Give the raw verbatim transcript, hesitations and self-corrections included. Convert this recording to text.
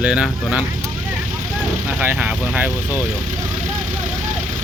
เลยนะตัวนั้น ถ้าใครหาเฟืองท้ายฟูโซ่อยู่